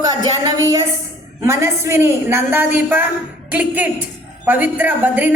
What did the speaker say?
Jahnavi S, Manaswini Nandadeepa, Click It Pavitra.